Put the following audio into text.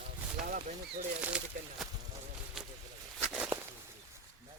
લાલાભાઈનું થોડી અગરબત્તી કરી નાખો.